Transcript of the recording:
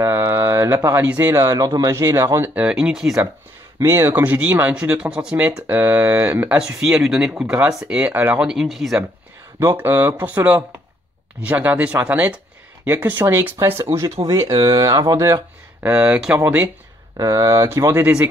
La paralyser, l'endommager, la rendre inutilisable. Mais comme j'ai dit, une chute de 30 cm a suffi à lui donner le coup de grâce et à la rendre inutilisable. Donc pour cela, j'ai regardé sur internet. Il n'y a que sur AliExpress où j'ai trouvé un vendeur qui en vendait, qui vendait des